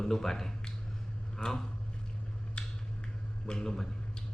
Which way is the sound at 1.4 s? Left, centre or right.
Left.